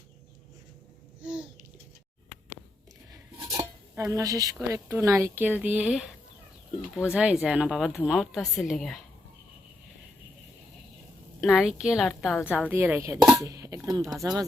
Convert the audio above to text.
রান্না শেষ করে একটু নারিকেল দিয়ে, বোঝাই যায় না বাবা ধোঁয়া উঠতেছে লেগে, নারিকেল আর তাল জাল দিয়ে রেখে দিছি, একদম ভাজা ভাজা।